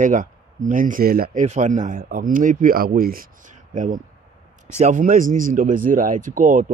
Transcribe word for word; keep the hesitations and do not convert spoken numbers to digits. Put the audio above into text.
Ngendlela efanayo, akunciphi, akwehli, yabo. Siyavuma ezinye izinto bezi-right, kodwa.